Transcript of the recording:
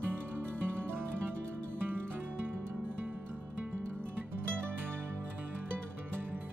(no speech)